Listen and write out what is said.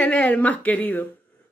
Es el más querido.